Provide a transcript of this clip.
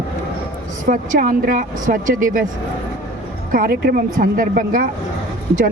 స్వచ్ఛ ఆంధ్ర స్వచ్ఛ దివస్ కార్యక్రమం సందర్భంగా.